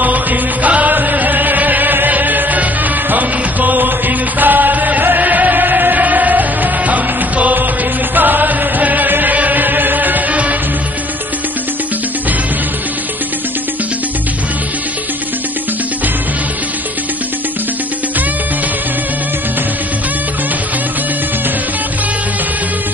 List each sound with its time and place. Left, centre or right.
0.0 s music: right